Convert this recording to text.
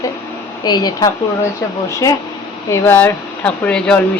এই যে ঠাকুর রয়েছে বসে, এবার ঠাকুরের জল।